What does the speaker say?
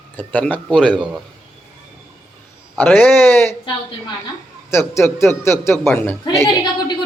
खतरनाक पोर आहेत बाबा. अरे. चावतोय माना. तक तक तक तक तक भांडणं. खरी खरी का खोटी?